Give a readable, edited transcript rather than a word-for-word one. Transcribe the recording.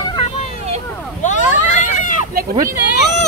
와! 왜?